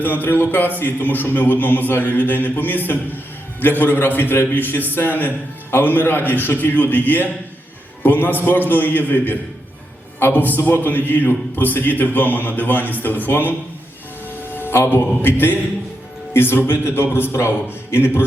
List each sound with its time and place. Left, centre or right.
0.0 s music: left
14.9 s music: left